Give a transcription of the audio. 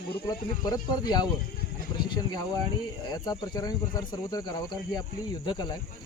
गुरुकुलात तुम्ही परत परत यावं आणि प्रशिक्षण घ्यावं आणि याचा प्रचार आणि प्रसार सर्वत्र करावा, कारण ही आपली युद्धकला आहे.